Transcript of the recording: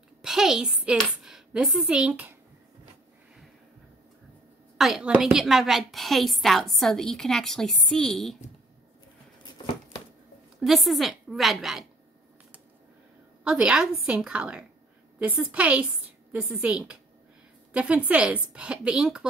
Paste is, this is ink. Okay, let me get my red paste out so that you can actually see. This isn't red, red. Oh, they are the same color. This is paste. This is ink. Difference is the ink will